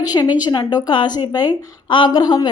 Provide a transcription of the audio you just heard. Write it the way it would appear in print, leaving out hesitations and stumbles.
క్షమించనంటూ కాశీపై ఆగ్రహం.